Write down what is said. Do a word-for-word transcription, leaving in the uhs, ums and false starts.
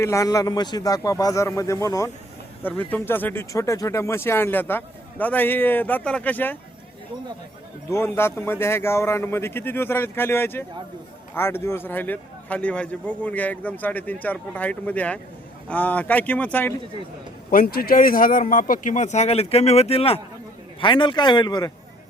लहान लहान म्हशी दाखवा बाजारमध्ये म्हणून, तर मी तुमच्यासाठी छोट्या छोट्या म्हशी आणल्या. आता दादा, ही दाताला कशी आहे? दोन दात मध्ये आहे, गावरानमध्ये. किती दिवस राहिलेत खाली व्हायचे? आठ दिवस राहिलेत खाली व्हायचे. बघून घ्या, एकदम साडेतीन चार फूट हाईटमध्ये आहे. अं, काय किंमत सांगितली? पंचेचाळीस हजार मापक किंमत सांगायली, कमी होतील ना? फायनल काय होईल बरं?